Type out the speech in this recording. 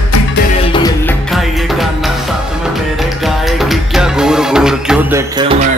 तेरे लिए लिखा ये गाना, साथ में मेरे गाएगी क्या, घूर घूर क्यों देखे मैं।